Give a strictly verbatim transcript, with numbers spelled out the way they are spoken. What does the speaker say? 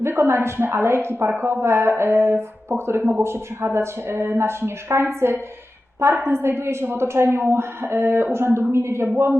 Wykonaliśmy alejki parkowe, po których mogą się przechadzać nasi mieszkańcy. Park ten znajduje się w otoczeniu Urzędu Gminy w Jabłonnie.